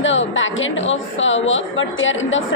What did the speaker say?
The back end of work, but they are in the